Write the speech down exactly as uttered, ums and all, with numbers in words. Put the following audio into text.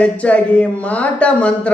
ಹೆಚ್ಚಾಗಿ ಮಾಟ ಮಂತ್ರ.